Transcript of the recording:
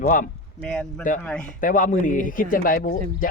พร้อม แม่นมันหาย แต่ว่ามื้อนี้คิดจังไดบุจะ